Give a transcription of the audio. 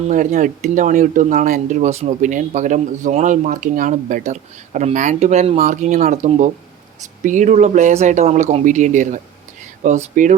കഴിഞ്ഞാൽ 8-ന്റെ പണി കിട്ടുമെന്നാണ് എന്റെ ഒരു പേഴ്സണൽ ഒപ്പീനിയൻ. പകരം സോണൽ മാർക്കിംഗ് ആണ് ബെറ്റർ. കാരണം മാൻ to man marking നടത്തുമ്പോൾ സ്പീഡുള്ള പ്ലേയേഴ്സായിട്ട് നമ്മൾ കോമ്പീറ്റ് ചെയ്യേണ്ടി വരുന്നത്. അപ്പോൾ സ്പീഡുള്ള